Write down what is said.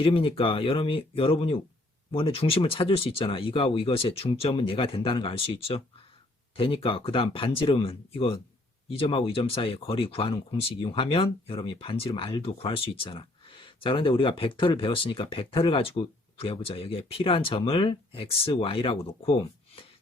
지름이니까 여러분이 원의 중심을 찾을 수 있잖아. 이거하고 이것의 중점은 얘가 된다는 걸 알 수 있죠. 되니까 그 다음 반지름은 이거 이 점하고 이 점 사이의 거리 구하는 공식 이용하면 여러분이 반지름 R도 구할 수 있잖아. 자, 그런데 우리가 벡터를 배웠으니까 벡터를 가지고 구해보자. 여기에 P란 점을 x, y라고 놓고.